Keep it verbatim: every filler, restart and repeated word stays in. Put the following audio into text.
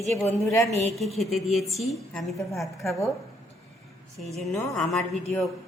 এই যে বন্ধুরা, মেয়েকে খেতে দিয়েছি, আমি তো ভাত খাবো, সেই জন্য আমার ভিডিও।